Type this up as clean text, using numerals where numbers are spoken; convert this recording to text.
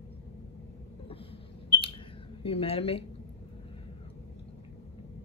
You mad at me?